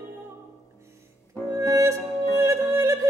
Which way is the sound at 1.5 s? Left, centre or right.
Right.